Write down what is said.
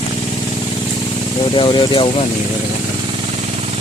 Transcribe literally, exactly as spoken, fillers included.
เดียวเดียวเดียวเดียวมานี่เลยนะครับ